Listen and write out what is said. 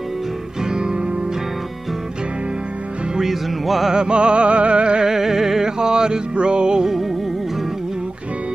Reason why my heart is broke.